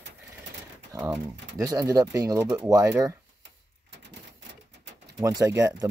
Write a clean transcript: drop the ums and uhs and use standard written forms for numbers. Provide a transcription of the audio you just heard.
This ended up being a little bit wider. Once I get the